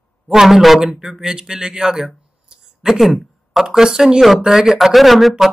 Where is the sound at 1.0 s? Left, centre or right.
Centre.